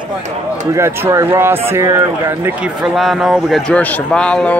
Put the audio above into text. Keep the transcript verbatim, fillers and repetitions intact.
We got Troy Ross here. We got Nicky Furlano. We got George Chuvalo.